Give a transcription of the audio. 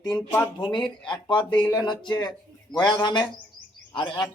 3 পাত ভূমির এক পাত দিলেন হচ্ছে গয়াধামে, আর এক